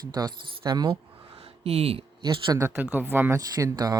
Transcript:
Do systemu i jeszcze do tego włamać się do